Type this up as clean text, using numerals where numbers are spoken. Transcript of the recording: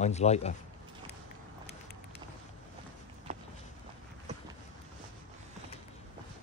Mine's lighter.